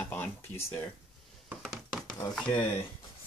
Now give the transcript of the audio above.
Snap-on piece there. Okay.